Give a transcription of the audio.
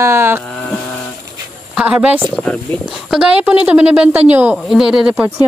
Harvest. Harvest. Kagaya po nito, binibenta nyo, inire-report nyo.